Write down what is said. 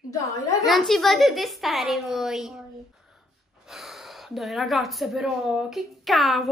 Dai, ragazzi. Non ci potete stare voi. Dai, ragazze, però, che cavolo.